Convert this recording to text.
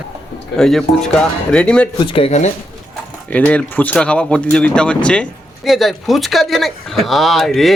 ওই যে ফুচকা, রেডিমেড ফুচকা এখানে। এদের ফুচকা খাওয়া প্রতিযোগিতা হচ্ছে। দিয়ে যায় ফুচকা দিয়ে না, হায় রে।